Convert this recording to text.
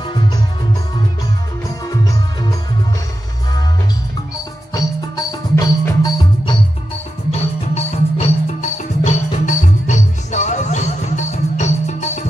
(no speech)